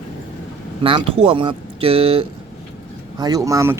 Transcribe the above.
น้ำท่วมครับ เจอ พายุมาเมื่อ